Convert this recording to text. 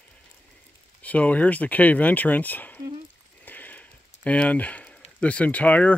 So here's the cave entrance. And this entire